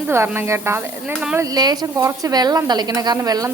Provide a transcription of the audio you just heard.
വരണം കേട്ടോ. അത് നമ്മൾ ലേശം കുറച്ച് വെള്ളം തളിക്കണം, കാരണം വെള്ളം.